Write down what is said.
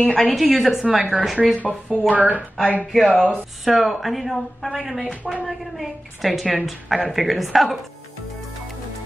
I need to use up some of my groceries before I go. So I need to know, what am I gonna make? What am I gonna make? Stay tuned. I gotta figure this out.